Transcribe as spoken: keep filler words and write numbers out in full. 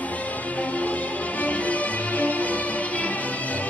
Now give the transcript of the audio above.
(no speech)